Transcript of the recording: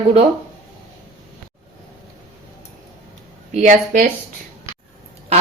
গুঁড়ো, পেঁয়াজ পেস্ট।